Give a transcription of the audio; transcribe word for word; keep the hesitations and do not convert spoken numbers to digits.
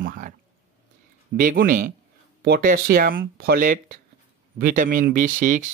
আহার। বেগুনে potassium, folate, vitamin B six.